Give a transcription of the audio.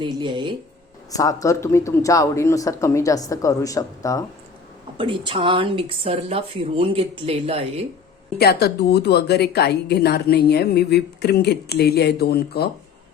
आहे. साखर तुम्ही तुमच्या आवडीनुसार कमी जास्त करू शकता. आपण हे छान मिक्सरला फिरवून घेतलेलं आहे. ते आता दूध वगैरे काही घेणार नाही आहे. मी व्हिप क्रीम घेतलेली आहे 2 कप.